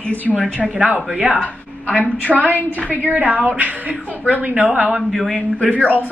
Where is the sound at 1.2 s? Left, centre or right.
Right.